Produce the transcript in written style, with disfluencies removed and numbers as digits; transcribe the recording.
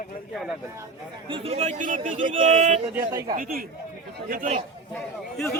30 रुपये किलो, 30 रुपये. देताय का? देतो की. हे चला. 30.